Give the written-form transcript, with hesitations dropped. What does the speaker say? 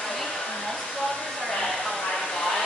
I think most bloggers are in Colorado.